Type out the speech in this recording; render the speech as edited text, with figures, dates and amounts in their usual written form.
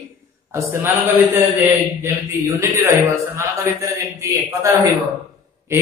ଆଉ ସେମାନଙ୍କ ଭିତରେ ଯେମିତି ୟୁନିଟି ରହିବ, ସେମାନଙ୍କ ଭିତରେ ଯେମିତି ଏକତା ରହିବ।